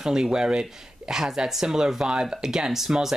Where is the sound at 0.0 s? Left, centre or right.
Centre.